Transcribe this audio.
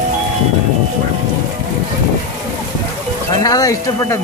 അല്ലാതെ ഇഷ്ടപ്പെട്ട.